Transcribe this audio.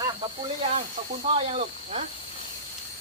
ขอบคุณหรือยัง ขอบคุณพ่อยังลูกนะ